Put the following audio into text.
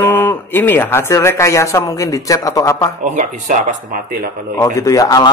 Ini ya hasil rekayasa mungkin dicat atau apa? Oh, nggak bisa, pasti mati lah kalau Oh gitu ya.